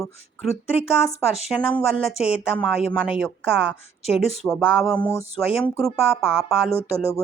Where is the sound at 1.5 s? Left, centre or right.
Centre.